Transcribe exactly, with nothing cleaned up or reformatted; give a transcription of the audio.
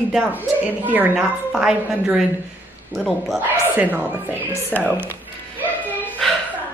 Dumped in here, not five hundred little books and all the things. So.